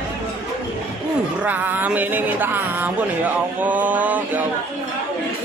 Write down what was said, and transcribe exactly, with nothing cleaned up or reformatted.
Uh, rame ini minta ampun ya Allah, ya Allah.